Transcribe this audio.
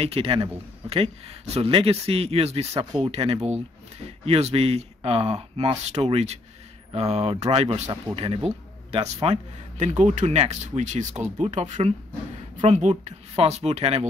Make it enable. Okay, so legacy USB support enable, USB mass storage driver support enable, that's fine. Then go to next, which is called boot option. From boot, fastboot enable.